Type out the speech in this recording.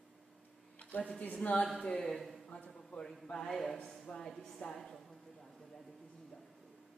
But it is not the anthropophoric bias why this title, What About the Rabbit, is reductive.